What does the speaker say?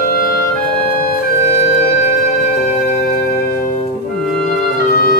(no speech)